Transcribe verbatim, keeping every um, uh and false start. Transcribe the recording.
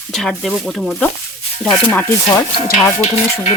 ঝাড় দেবো প্রথমত, যেহেতু মাটির ঘর, ঝাড় প্রথমে সুন্দর।